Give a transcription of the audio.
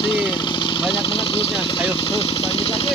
Banyak banget belutnya. Ayo terus lanjut lagi.